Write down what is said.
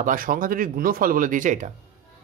আবার সংখ্যা দুটির গুণফল বলে দিয়েছে এটা।